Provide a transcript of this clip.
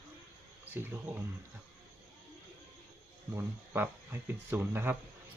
Zero โอห์มครับ หมุนปรับให้เป็น0นะครับ